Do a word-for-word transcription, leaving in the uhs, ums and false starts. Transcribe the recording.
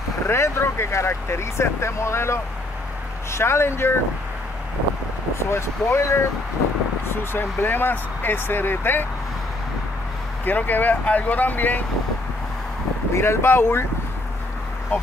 Retro que caracteriza este modelo Challenger, su spoiler, sus emblemas S R T. Quiero que veas algo también. Mira el baúl.